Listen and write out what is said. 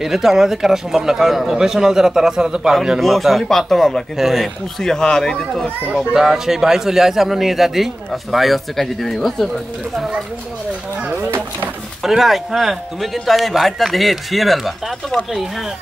এটা তো আমাদের কাটা সম্ভব না, কারণ প্রফেশনাল যারা তারা ছাড়া তো পারবে না। গোশ হলে পারতাম আমরা, কিন্তু এই কুচি হাড় এইটা তো সম্ভব না। তা সেই ভাই চলে আসে, আমরা নিয়ে যা দিই, ভাই হচ্ছে কাটিয়ে দেবেন, বুঝছো? আরে ভাই, হ্যাঁ। তুমি কিন্তু আজ এই ভাইটা দেখে ছিঁড়ে ফেলবা। তা তো বটেই, হ্যাঁ।